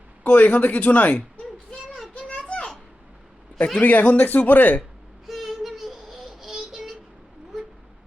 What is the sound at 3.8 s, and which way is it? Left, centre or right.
Speech, left.